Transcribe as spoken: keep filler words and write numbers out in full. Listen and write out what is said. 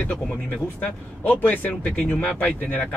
Como a mí me gusta, o puede ser un pequeño mapa y tener acá.